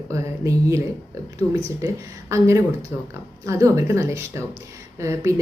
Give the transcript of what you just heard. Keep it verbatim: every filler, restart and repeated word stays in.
നെയ്യിൽ തൂമിച്ചിട്ട് അങ്ങനെ കൊടുത്തു നോക്കാം. അതും അവർക്ക് നല്ല ഇഷ്ടമാവും. പിന്നെ.